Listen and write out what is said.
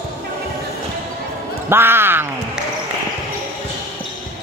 Bang!